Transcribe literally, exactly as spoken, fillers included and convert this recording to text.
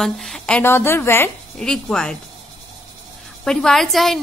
Another when required. परिवार चाहे।